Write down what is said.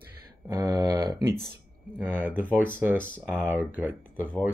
Needs. The voices are great.